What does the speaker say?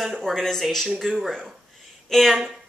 An organization guru. And